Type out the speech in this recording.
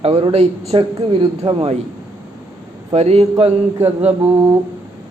അവരുടെ ഇച്ഛക്ക് വിരുദ്ധമായി. ഫരീഖൻ കദ്ദബൂ.